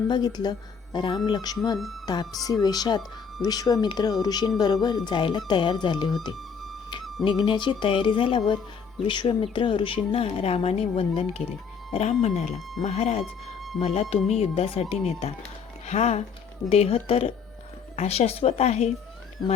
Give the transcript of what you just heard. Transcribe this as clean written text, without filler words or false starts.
बघितलं, राम लक्ष्मण तापसी वेशात विश्वामित्र ऋषींबरोबर जायला तयार झाले होते. निघण्याची तयारी झाल्यावर विश्वामित्र ऋषींना रामाने वंदन केले. राम म्हणाला, महाराज, मला तुम्ही युद्धासाठी नेता. हा देह तर अशाश्वत आहे.